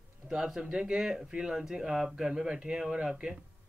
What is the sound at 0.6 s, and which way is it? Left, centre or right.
Speech, right.